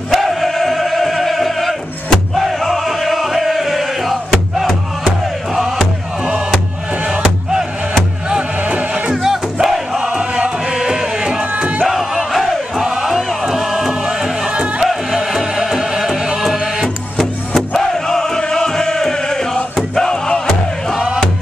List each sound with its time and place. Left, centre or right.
0.1 s music: centre
8.3 s crowd: right
11.5 s music: right
11.8 s a sound: centre
12.7 s crowd: centre
13.4 s music: centre
16.8 s music: centre
18.5 s chant: centre
20.0 s music: centre